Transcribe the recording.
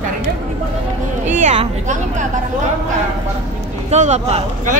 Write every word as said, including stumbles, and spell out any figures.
Iya. Langka, barang langka. Betul, Bapak.